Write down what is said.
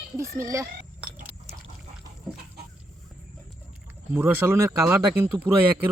বিসমিল্লাহ। মুরা সালনের কালারটা কিন্তু পুরো একের।